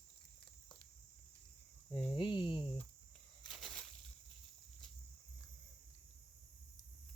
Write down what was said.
เฮ้ย